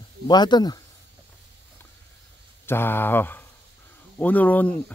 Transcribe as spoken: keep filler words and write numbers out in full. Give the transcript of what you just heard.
뭐 하여튼 자, 오늘은.